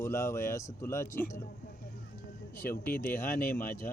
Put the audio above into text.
बोलावयास तुला चिथलो. शेवटी देहाने माझ्या.